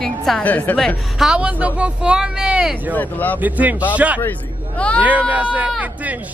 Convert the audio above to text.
Time. It's lit. How was the performance? Yo, the thing shot. Crazy. Oh! You hear me? I said the thing.